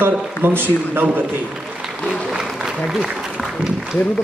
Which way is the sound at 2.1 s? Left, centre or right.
Centre.